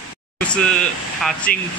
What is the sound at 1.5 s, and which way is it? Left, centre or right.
Speech, left.